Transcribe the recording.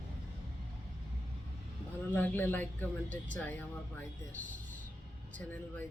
ভালো লাগলে লাইক কমেন্টে চাই আমার ভাইদের চ্যানেল ভাই।